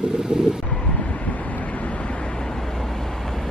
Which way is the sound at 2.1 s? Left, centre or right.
Left.